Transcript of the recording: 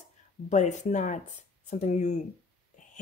but it's not something you